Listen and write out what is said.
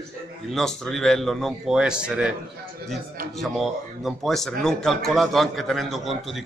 Il nostro livello non può essere, diciamo, non può essere non calcolato anche tenendo conto di